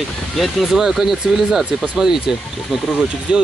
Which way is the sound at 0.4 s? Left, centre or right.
Centre.